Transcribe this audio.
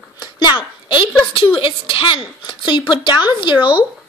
Now, 8 plus 2 is 10. So you put down a 0.